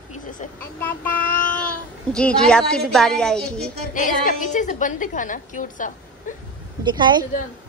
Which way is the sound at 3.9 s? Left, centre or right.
Left.